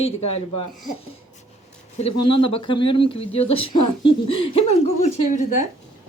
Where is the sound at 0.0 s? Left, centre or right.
Centre.